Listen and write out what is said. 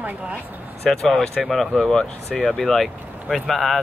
My glasses. See, that's why I always take mine off. Look, watch. See, I'll be like, where's my eyes?